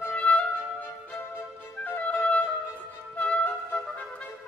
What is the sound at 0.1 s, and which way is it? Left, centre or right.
Music, left.